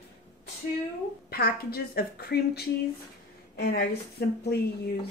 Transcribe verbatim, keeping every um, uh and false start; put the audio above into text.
Two packages of cream cheese, and I just simply use